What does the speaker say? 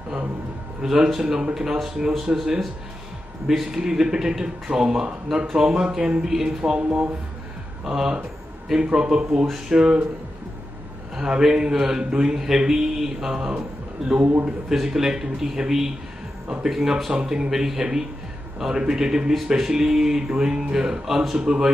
Results in lumbar canal stenosis is basically repetitive trauma. Now, trauma can be in form of improper posture, doing heavy load, physical activity, heavy, picking up something very heavy repetitively, especially doing unsupervised.